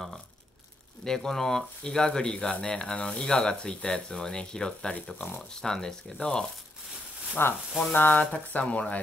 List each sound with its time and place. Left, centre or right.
1.0 s speech: centre
7.4 s sizzle: left
7.9 s speech: left